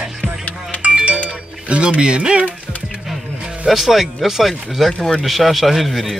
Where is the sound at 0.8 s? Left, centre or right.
Right.